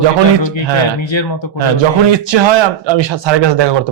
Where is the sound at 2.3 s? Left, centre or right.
Right.